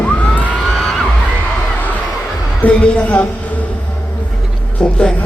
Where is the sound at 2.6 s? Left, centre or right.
Left.